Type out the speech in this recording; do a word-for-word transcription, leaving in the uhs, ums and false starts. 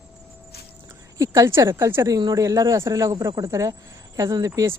ಈ culture culture ಈಗ ನೋಡಿ, ಎಲ್ಲರೂ ಹಸಿರೆಲೆ ಗೊಬ್ಬರ ಕೊಡ್ತಾರೆ. ಯಾವುದೊಂದು ಪಿ ಎಸ್.